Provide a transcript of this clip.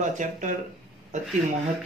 આ ચેપ્ટર અતિ મહત્વ.